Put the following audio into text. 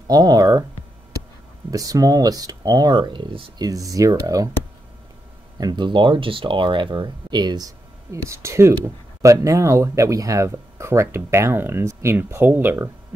R, the smallest r is 0, and the largest r ever is 2. But now that we have correct bounds in polar